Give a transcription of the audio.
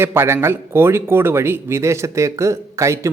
പഴങ്ങൾ കോഴിക്കോട് വഴി വിദേശത്തേക്ക് കയറ്റുമതി.